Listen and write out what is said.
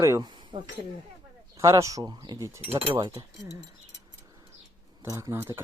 Открыла. Хорошо, ідіть, закривайте. Так, нате.